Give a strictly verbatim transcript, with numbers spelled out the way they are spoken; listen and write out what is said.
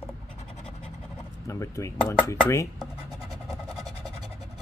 Number three. One, two, three.